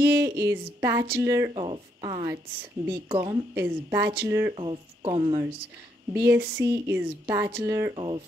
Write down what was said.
Is Bachelor of Arts, BCom is Bachelor of Commerce, BSc is Bachelor of